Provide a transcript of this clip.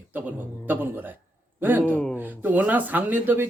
তপনবাবু, তপন গড়ায়, বুঝলেন তো? তো ওনার সান্নিধ্য।